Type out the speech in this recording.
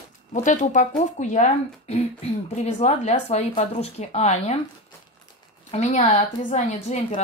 Вот эту упаковку я привезла для своей подружки Ани. У меня от вязания джемпера